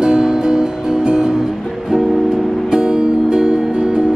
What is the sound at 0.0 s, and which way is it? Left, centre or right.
Music, centre.